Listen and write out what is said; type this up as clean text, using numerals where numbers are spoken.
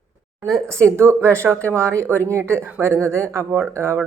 ആണ് സിദ്ധു വേഷമൊക്കെ മാറി ഒരുങ്ങിയിട്ട് വരുന്നത്. അപ്പോൾ.